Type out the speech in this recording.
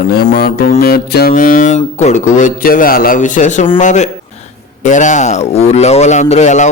అనే మాటలు నేర్చావే, కొడుకు వచ్చే వేళ విశేషం మరి. ఏరా ఊర్లో వాళ్ళందరూ ఎలా?